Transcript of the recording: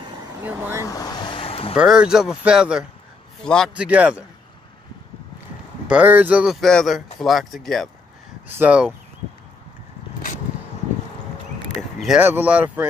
You're one. Birds of a feather flock together. Birds of a feather flock together. So, if you have a lot of friends,